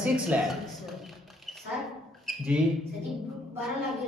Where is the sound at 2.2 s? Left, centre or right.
Centre.